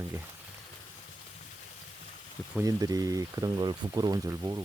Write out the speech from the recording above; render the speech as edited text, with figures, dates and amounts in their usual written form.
게 본인들이 그런 걸 부끄러운 줄 모르고.